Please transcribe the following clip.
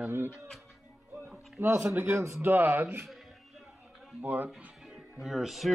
And nothing against Dodge, but we are